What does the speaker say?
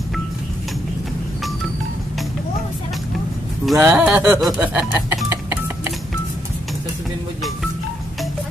Oh, sarap po. Wow! Sasabihin mo, Jay.